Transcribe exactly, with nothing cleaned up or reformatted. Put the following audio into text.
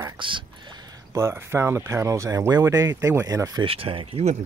But I found the panels, and where were they? They were in a fish tank. You wouldn't